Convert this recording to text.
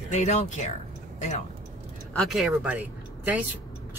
They don't care. They don't. Okay, everybody. Thanks.